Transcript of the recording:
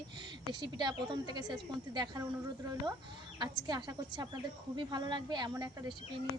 রেসিপিটা প্রথম থেকে শেষ পর্যন্ত দেখার অনুরোধ রইল। আজকে আশা করছি আপনাদের খুবই ভালো লাগবে। এমন একটা রেসিপি নিয়ে।